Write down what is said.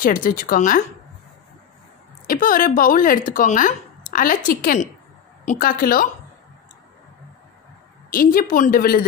எடுத்து வச்சுக்கோங்க. இப்போ ஒரு பவுல் எடுத்துக்கோங்க. அதில் சிக்கன் 3/4 கிலோ, இஞ்சி பூண்டு விழுது.